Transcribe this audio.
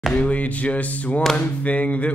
Really just one thing that